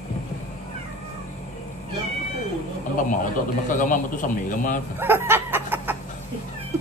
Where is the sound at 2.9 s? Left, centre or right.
Left.